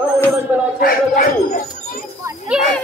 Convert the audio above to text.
মনে রাখবেন, আজকে আমরা জানি।